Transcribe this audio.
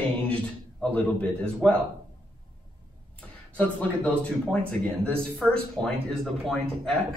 Changed a little bit as well. So let's look at those 2 points again. This first point is the point x.